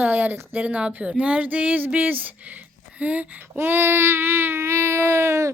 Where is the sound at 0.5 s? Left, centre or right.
Right.